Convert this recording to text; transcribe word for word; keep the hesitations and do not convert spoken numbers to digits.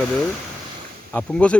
아픈 곳에.